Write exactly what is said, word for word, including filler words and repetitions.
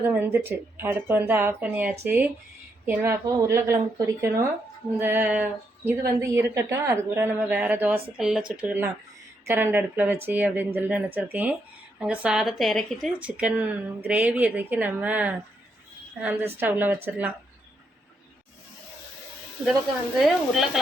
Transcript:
வந்துட்டு அடுப்பை வந்து ஆஃப் பண்ணியாச்சு. என்ன அப்போ உருளைக்கிழங்கு பொரிக்கணும். இந்த இது வந்து இருக்கட்டும், அதுக்கப்புறம் நம்ம வேறு தோசைக்கல்லில் சுட்டுக்கலாம் கரண்ட் அடுப்பில் வச்சு அப்படின்னு சொல்லி நினச்சிருக்கேன். அங்கே சாதத்தை இறக்கிட்டு சிக்கன் கிரேவி எதுக்கு நம்ம அந்த ஸ்டவ்வில் வச்சிடலாம். இந்த பக்கம் வந்து உருளைக்கிழங்கு.